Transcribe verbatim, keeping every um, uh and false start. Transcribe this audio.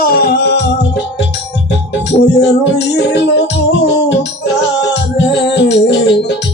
হয়ে রইল কারে।